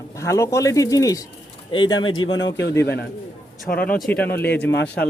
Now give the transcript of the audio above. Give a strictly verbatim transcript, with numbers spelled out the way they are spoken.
ভালো কোয়ালিটির জিনিস এই দামে জীবনেও কেউ দিবে না। ছড়ানো ছিটানো লেজ, মার্শাল।